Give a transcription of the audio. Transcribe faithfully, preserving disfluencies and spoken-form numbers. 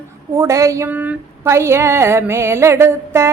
உடையும் பைய மேலெடுத்த.